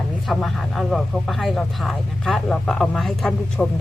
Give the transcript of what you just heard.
นี้ทำอาหารอร่อยเขาก็ให้เราถ่ายนะคะ เราก็เอามาให้ท่านผู้ชม